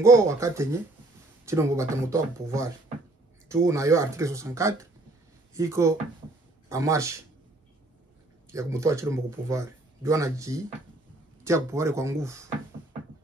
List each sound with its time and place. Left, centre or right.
0.0 s speech: centre
8.5 s speech: centre